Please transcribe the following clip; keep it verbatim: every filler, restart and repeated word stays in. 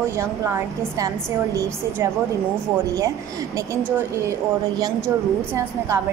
Young plant के stem से और लीफ से जो है वो रिमूव हो रही है, लेकिन जो और यंग जो रूट्स हैं उसमें कार्बन।